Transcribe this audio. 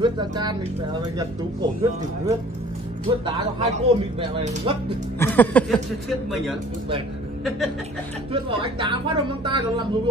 Thuyết ra can thì mẹ mày nhật tú cổ thuyết thì thuyết. Thuyết đá cho hai côn thì mẹ mày ngất. Thuyết mình hả? Thuyết vào anh đá phát vào mang tai nó làm.